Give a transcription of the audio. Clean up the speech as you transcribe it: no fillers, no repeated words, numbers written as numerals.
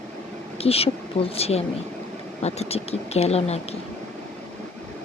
কী সব বলছি আমি? মাথাটা কি গেল নাকি?